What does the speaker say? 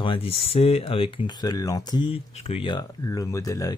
90C avec une seule lentille, parce qu'il y a le modèle.